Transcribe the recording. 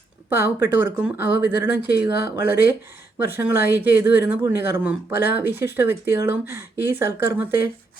പാവപ്പെട്ടവർക്കും അവ വിതരണം ചെയ്യുക വളരെ വർഷങ്ങളായി ചെയ്തു വരുന്ന പുണ്യകർമ്മം. പല വിശിഷ്ട വ്യക്തികളും ഈ സൽക്കർമ്മത്തെ.